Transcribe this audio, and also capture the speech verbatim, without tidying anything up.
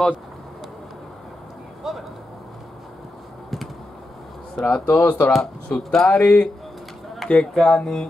Στράτος τώρα σουτάρει και κάνει.